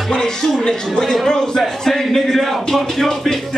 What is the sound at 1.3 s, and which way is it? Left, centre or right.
Speech, centre.